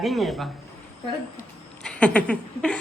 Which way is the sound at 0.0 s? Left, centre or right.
Centre.